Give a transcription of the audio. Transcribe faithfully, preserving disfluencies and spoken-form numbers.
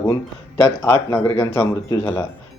लागून त्यात आठ नागरिकांचा मृत्यू झाला.